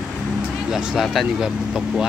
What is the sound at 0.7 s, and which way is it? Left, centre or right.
Speech, centre.